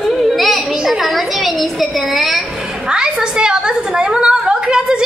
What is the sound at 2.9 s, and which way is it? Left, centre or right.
A woman's voice, centre.